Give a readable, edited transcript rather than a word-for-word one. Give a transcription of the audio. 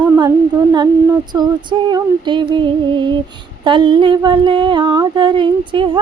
మందు నన్ను చూచియుంటివి, తల్లి వలె ఆదరించి.